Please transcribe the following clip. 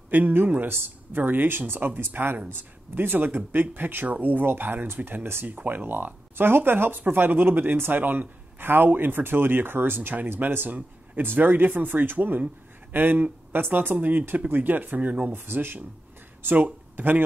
innumerous variations of these patterns. These are like the big picture overall patterns we tend to see quite a lot. So I hope that helps provide a little bit of insight on how infertility occurs in Chinese medicine. It's very different for each woman, and that's not something you typically get from your normal physician. So depending